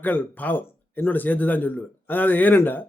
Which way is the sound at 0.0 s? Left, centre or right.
Left.